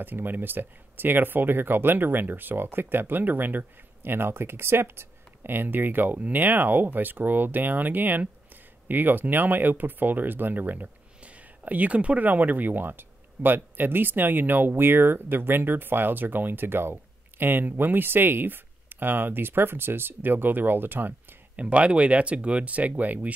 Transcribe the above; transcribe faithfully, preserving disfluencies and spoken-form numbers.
I think you might have missed that. See, I got a folder here called Blender Render. So I'll click that Blender Render, and I'll click Accept, and there you go. Now, if I scroll down again, there you go. Now my output folder is Blender Render. You can put it on whatever you want, but at least now you know where the rendered files are going to go. And when we save uh, these preferences, they'll go there all the time. And by the way, that's a good segue. We